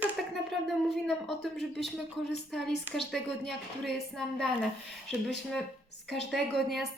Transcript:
Tak naprawdę mówi nam o tym, żebyśmy korzystali z każdego dnia, który jest nam dany, żebyśmy z każdego dnia.